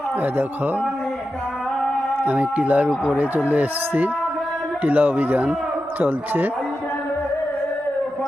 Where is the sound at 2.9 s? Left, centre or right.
Centre.